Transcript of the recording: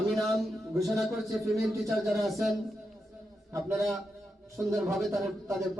আমি নাম ঘোষণা করছি, ফিমেল টিচার যারা আছেন আপনারা সুন্দরভাবে তাদের।